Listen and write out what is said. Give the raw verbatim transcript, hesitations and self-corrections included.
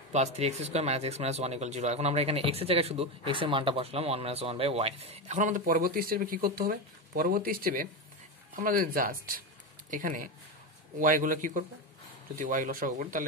Plus three x square minus x minus one equal zero. এখন আমরা এখানে x এর জায়গায় শুধু এক্স এর মানটা বসালাম one minus one by y. এখন আমাদের পরবর্তী স্টেপে কি করতে হবে? পরবর্তী স্টেপে আমরা যদি জাস্ট এখানে ওয়াইগুলো কি করবো, যদি ওয়াই লসাগু করি তাহলে।